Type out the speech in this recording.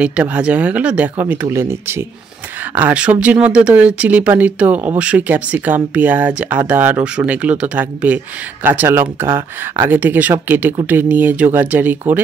পনিরটা ভাজা হয়ে গেল, দেখো আমি তুলে নিচ্ছি। আর সবজির মধ্যে তো চিলি পনির তো অবশ্যই ক্যাপসিকাম, পেঁয়াজ, আদা, রসুন এগুলো তো থাকবে, কাঁচা লঙ্কা আগে থেকে সব কেটে কুটে নিয়ে জোগাড়জারি করে।